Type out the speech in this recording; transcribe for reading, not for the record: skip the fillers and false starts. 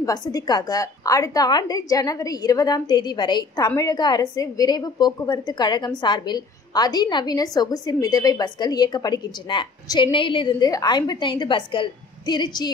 வசதிக்காக அடுத்த ஆண்டு ஜனவரி 20ஆம் தேதி வரை தமிழக அரசு விரைவு போக்குவரத்து கழகம் சார்பில் அதிநவீன சொகுசு மிதவை பஸ்கள் இயக்கப்படுகின்றன. சென்னையிலிருந்து 55 பஸ்கள், திருச்சி,